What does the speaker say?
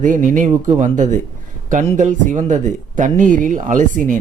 நினைவுக்கு வந்தது. கண்கள் சிவந்தது. தண்ணீரில் அலசினேன்.